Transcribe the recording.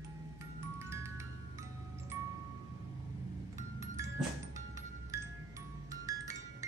(no speech)